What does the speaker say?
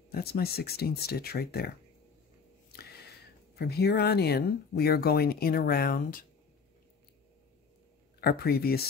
That's my 16th stitch right there. From here on in, we are going in around our previous